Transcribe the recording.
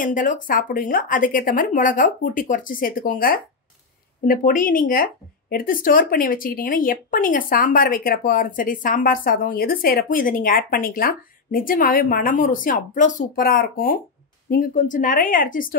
எந்த அளவுக்கு சாப்பிடுவீங்களோ அதுக்கேற்ற மாதிரி மிளகாவை கூட்டி குறைச்சி சேர்த்துக்கோங்க. இந்த பொடியை நீங்கள் எடுத்து ஸ்டோர் பண்ணி வச்சுக்கிட்டிங்கன்னா எப்போ நீங்கள் சாம்பார் வைக்கிறப்போ சரி, சாம்பார் சாதம் எது செய்கிறப்போ இதை நீங்கள் ஆட் பண்ணிக்கலாம். நிஜமாகவே மனமும் ருசியும் அவ்வளோ சூப்பராக இருக்கும். நீங்கள் கொஞ்சம் நிறைய அரைச்சி ஸ்டோர்